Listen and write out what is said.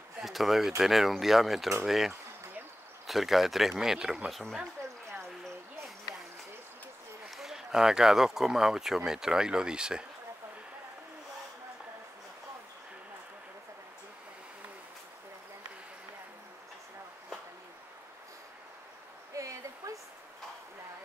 Esto debe tener un diámetro de cerca de 3 metros más o menos. Acá 2,8 metros, ahí lo dice. Después, la